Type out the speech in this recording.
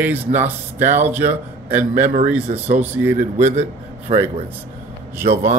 Nostalgia and memories associated with it fragrance. Jovan.